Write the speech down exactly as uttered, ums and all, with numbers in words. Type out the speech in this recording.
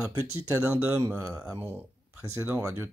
Un petit addendum à mon précédent radio.